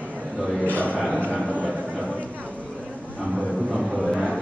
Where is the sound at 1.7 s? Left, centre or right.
Right.